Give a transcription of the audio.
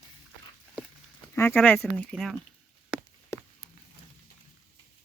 หาก็ได้สำนี้พี่น้อง